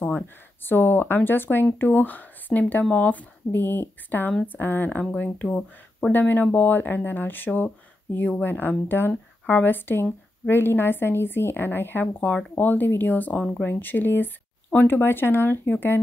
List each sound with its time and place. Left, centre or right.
0.7 s speech: left
5.5 s speech: centre
6.1 s speech: left